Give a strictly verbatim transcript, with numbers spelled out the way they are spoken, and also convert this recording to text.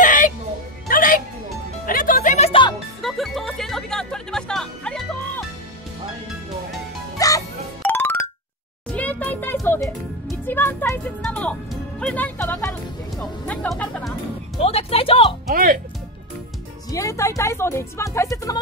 ありがとうございました。すごく統制の美が取れてました。ありがとう。自衛隊体操で一番大切なもの、これ何かわかるっていう人、何かわかるかな？東岳隊長。はい。自衛隊体操で一番大切なもの。